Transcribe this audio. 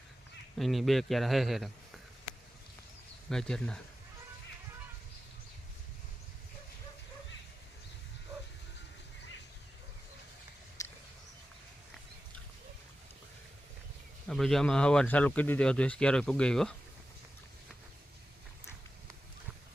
એની બે ક્યારા હે હેરા ગાજરના. આપણે જો આમાં હવાર ચાલુ કરી દીધી હતું, ક્યારે પુગાઈ.